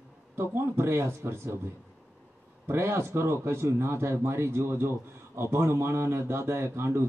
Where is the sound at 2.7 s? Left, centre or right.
Right.